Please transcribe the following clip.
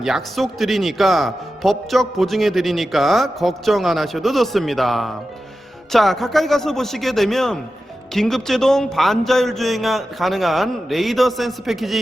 약속 드리니까, 법적 보증해 드리니까 걱정 안 하셔도 좋습니다. 자, 가까이 가서 보시게 되면 긴급제동 반자율 주행 가능한 레이더 센스 패키지.